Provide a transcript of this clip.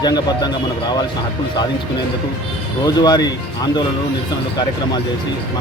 రాజ్యాంగబద్ధంగా మనకు రావాల్సిన హక్కులు సాధించుకునేందుకు రోజువారీ ఆందోళనలు, నిరసనలు కార్యక్రమాలు చేసి.